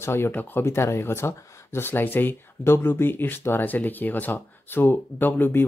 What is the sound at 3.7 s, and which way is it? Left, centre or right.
Speech, left.